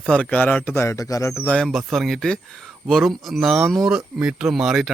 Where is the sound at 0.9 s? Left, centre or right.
Left.